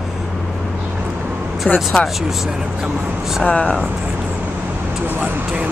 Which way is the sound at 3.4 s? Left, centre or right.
Left.